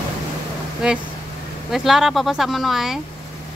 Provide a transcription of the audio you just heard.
Wis. Wis lah, ora apa-apa, sakmono ae.